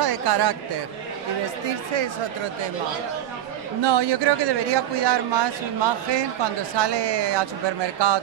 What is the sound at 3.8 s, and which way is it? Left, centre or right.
Speech, right.